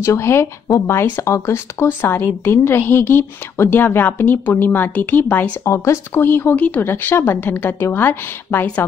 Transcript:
जो है वो 22 अगस्त को सारे दिन रहेगी। उदयाव्यापिनी पूर्णिमा तिथि 22 अगस्त को ही होगी, तो रक्षाबंधन का त्योहार 22